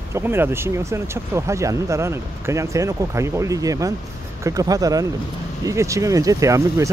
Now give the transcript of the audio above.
조금이라도 신경 쓰는 척도 하지 않는다라는 것. 그냥 대놓고 가격 올리기에만 급급하다라는 겁니다. 이게 지금 현재 대한민국에서.